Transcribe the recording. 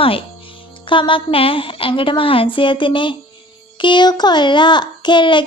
කමක් නෑ, ඇඟට මහන්සි ඇතිනේ. කියූ කොල්ලා කෙල්ලගේ.